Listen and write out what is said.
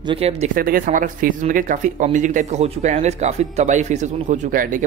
जो कि आप देख सकते हैं हमारा फेसेस में काफी अमेजिंग टाइप का हो चुका है, काफी तबाही फेसेस हो चुका है, ठीक है।